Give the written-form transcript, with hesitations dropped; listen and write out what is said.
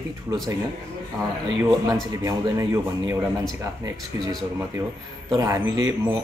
ठुलो छैन, यो मान्छेले भ्याउँदैन यो भन्ने एउटा मान्छेको आफ्नो एक्सक्युजेसहरू मात्रै हो। तर हामीले म।